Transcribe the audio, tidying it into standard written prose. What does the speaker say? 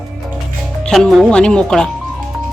छान मऊ आणि मोकळा.